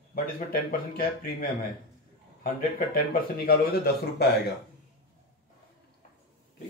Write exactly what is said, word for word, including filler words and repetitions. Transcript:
But इसमें ten percent क्या है, प्रीमियम है। हंड्रेड का टेन परसेंट निकालोगे तो दस रुपये आएगा, ठीक।